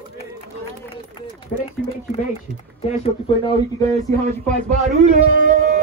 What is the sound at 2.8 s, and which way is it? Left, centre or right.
Speech, centre.